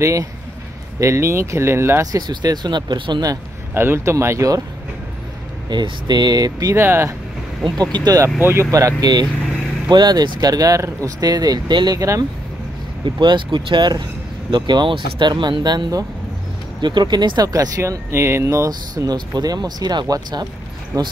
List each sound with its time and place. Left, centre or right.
0.0 s speech: right
2.1 s speech: right
3.7 s speech: right
5.7 s speech: right
6.7 s speech: right
7.6 s speech: right
8.4 s speech: right
8.7 s speech: right
13.0 s speech: right
16.8 s speech: right
18.1 s speech: right
18.9 s speech: right
20.9 s speech: right